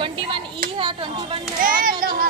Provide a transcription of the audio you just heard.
21E है, 21 में और।